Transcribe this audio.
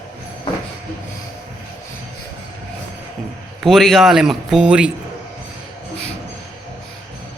పూరి కావాలి మాకు, పూరి.